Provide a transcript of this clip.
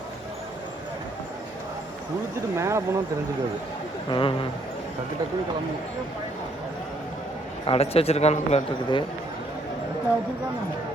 குளிச்சுட்டு மேலே போனால் தெரிஞ்சுக்காது. ம். டக்கு டக்குன்னு கிளம்பணும். அடைச்சி வச்சிருக்கானுங்களாட்டு இருக்குது.